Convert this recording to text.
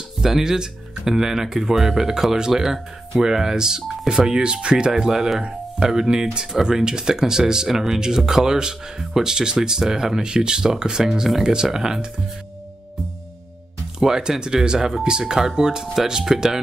that I needed, and then I could worry about the colours later. Whereas if I use pre-dyed leather, I would need a range of thicknesses and a range of colours, which just leads to having a huge stock of things and it gets out of hand. What I tend to do is I have a piece of cardboard that I just put down.